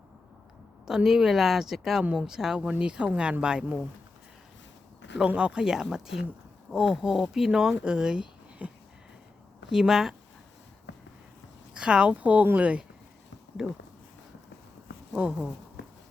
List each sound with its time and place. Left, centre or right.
0.9 s speech: centre
5.1 s speech: centre
11.7 s speech: centre
15.2 s speech: right